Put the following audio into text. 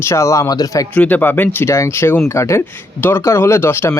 ইনশাআল্লাহ আমাদের ফ্যাক্টরিতে পাবেন চিটাগাং সেগুন কাঠের। দরকার হলে 10টা।